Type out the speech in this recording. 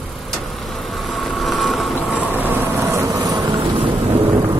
(no speech)